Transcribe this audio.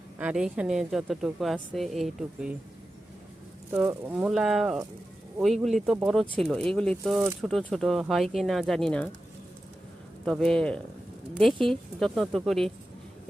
আর এইখানে যতটুকু আছে এইটুকুই। তো মূলা ওইগুলি তো বড় ছিল, এগুলি তো ছোট ছোট হয় কি না জানি না, তবে দেখি যত্ন তো করি।